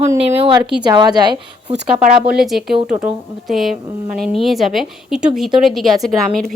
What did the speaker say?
নেমেও আর কি যাওয়া যায়। ফুচকাপাড়া বললে যে কেউ টোটোতে মানে নিয়ে যাবে। একটু ভিতরের দিকে আছে, গ্রামের।